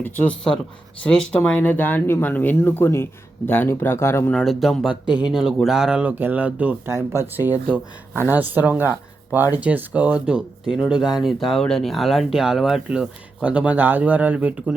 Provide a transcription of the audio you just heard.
చూస్తారు. శ్రేష్టమైన దాన్ని మనం ఎన్నుకొని దాని ప్రకారం నడుద్దాం. భక్తిహీనులు గుడారాల్లోకి వెళ్ళొద్దు, టైంపాస్ చేయొద్దు, అనవసరంగా పాడు చేసుకోవద్దు. తినుడు కానీ తాగుడని అలాంటి అలవాట్లు కొంతమంది ఆదివారాలు పెట్టుకుని.